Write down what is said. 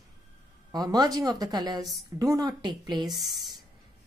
or merging of the colors do not take place.